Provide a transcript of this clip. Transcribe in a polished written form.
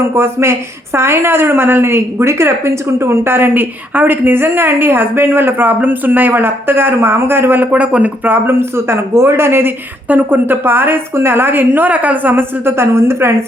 కోసమే సాయినాథుడు మనల్ని గుడికి రప్పించుకుంటూ ఉంటారండి. ఆవిడకి నిజంగా అండి హస్బెండ్ వల్ల ప్రాబ్లమ్స్ ఉన్నాయి, వాళ్ళ అత్తగారు మామగారి వల్ల కూడా కొన్ని ప్రాబ్లమ్స్, తన గోల్డ్ అనేది తను కొంత పారేసుకుంది. అలాగే ఎన్నో రకాల సమస్యలతో తను ఉంది ఫ్రెండ్స్.